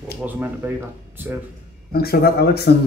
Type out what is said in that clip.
It wasn't meant to be, that save. Thanks for that, Alex, and